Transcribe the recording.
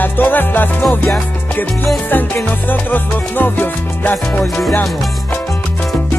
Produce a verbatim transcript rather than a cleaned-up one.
A todas las novias que piensan que nosotros los novios las olvidamos.